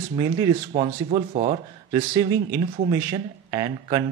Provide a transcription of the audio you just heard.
Mainly responsible for receiving information and